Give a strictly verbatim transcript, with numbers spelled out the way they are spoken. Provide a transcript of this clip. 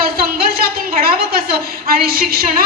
संघर्षातून घडावं कसं आणि शिक्षणा.